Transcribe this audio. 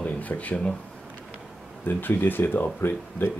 The infection. Then 3 days later operate. That